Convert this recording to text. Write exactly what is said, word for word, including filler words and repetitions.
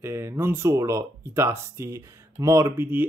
Eh, non solo i tasti morbidi.